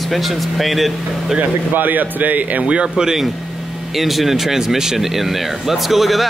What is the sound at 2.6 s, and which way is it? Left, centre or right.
Speech, right.